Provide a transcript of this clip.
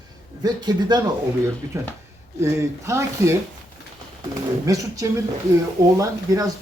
Ve kediden oluyor bütün. Ta ki Mesut Cemil oğlan biraz.